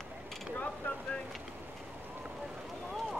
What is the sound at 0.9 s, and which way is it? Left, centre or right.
Boat, left.